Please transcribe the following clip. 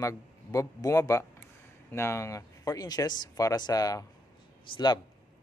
Bumaba ng 4 inches para sa slab.